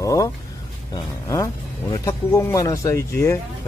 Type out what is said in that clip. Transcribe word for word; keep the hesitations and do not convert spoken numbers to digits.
자, 오늘 탁구공만한 사이즈의.